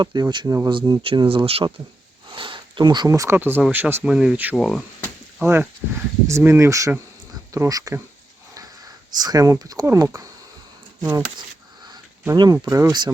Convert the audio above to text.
Його чи не залишати. Тому що мускату за весь час ми не відчували. Але змінивши трошки схему підкормок, от, на ньому проявився.